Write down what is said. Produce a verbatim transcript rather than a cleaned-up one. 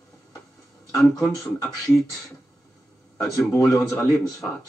Ankunft und Abschied als Symbole unserer Lebensfahrt.